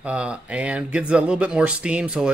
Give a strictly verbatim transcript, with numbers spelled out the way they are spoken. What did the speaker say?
uh, and gives it a little bit more steam so